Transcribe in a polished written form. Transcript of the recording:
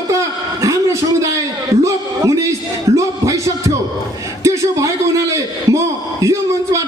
त हाम्रो समुदाय लोप भइसक्थ्यो। त्यसो भएको हुनाले म यो मञ्चबाट।